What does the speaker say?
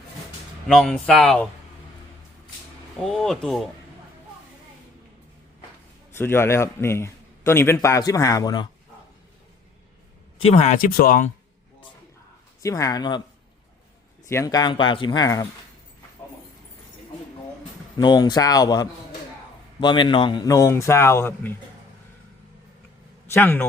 น้องซาว โอ้ตู้ สุดยอดเลยครับ นี่ ตัวนี้เป็นปาก15บ่เนาะ15 12 15เนาะครับ เสียงกลางปาก15ครับ โหนงซาวบ่ครับ บ่แม่นน้องโหนงซาวครับนี่ ช่างโหน